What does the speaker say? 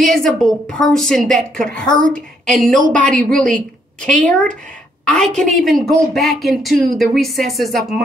Invisible person that could hurt and nobody really cared. I can even go back into the recesses of